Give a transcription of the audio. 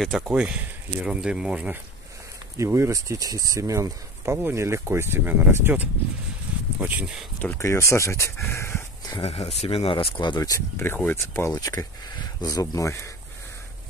И такой ерунды можно и вырастить из семян. Павлония легко из семян растет. Очень только ее сажать, семена раскладывать приходится палочкой зубной.